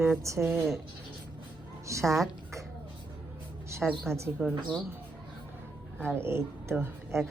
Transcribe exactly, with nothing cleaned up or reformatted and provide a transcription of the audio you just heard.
আছে শাক, শাক ভাজি করব। আর এই তো এক।